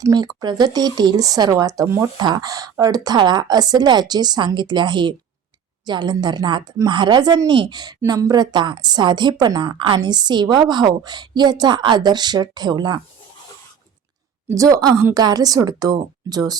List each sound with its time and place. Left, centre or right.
0.0 s speech: centre
14.5 s speech: centre